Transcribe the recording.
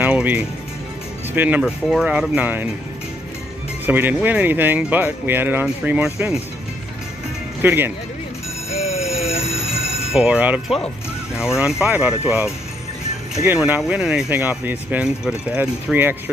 Now will be spin number 4 out of 9. So we didn't win anything, but we added on 3 more spins. Do it again. 4 out of 12. Now we're on 5 out of 12. Again, we're not winning anything off these spins, but it's adding 3 extra.